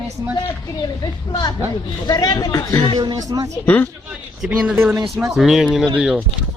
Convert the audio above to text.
Все відкрили, безплатно. Беременна. Тебе не надоело меня снимать? М? Тебе не надоело меня снимать? Не, не надоело.